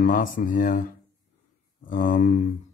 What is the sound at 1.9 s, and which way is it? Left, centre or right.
Speech, left.